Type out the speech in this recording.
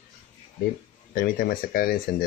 Bien, permítanme sacar el encendedor.